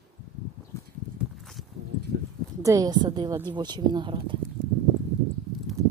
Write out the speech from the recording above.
Де я садила дівочий виноград?